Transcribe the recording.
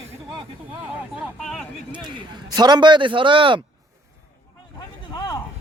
사람 봐야 돼, 사람.